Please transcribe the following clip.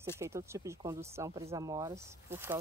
Ser feito outro tipo de condução para as amoras por causa.